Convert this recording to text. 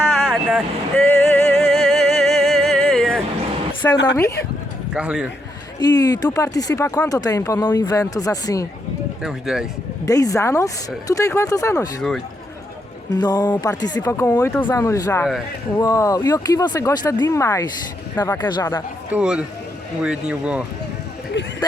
Seu nome? Carlinhos. E tu participa há quanto tempo em eventos assim? Tem uns 10. 10 anos? É. Tu tem quantos anos? 18. Não, participa com 8 anos já. É. Uau! E o que você gosta demais na vaquejada? Tudo. Um moidinho bom.